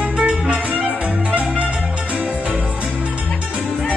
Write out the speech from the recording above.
(no speech)